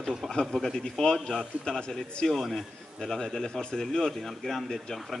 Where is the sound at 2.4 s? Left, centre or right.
Centre.